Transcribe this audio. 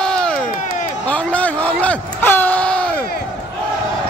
ហងលេហងលេអើ។